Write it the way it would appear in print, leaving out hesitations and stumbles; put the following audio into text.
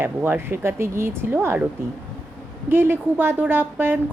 ব্যবহার শেখাতে গিয়েছিল আরতি। গেলে খুব আদর আপ্যায়ন।